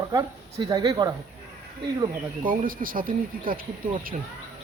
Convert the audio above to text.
দরকার সেই জায়গায় করা হোক, এইগুলো ভাবার জন্য। কংগ্রেসকে সাথে নিয়ে কি কাজ করতে পারছেন?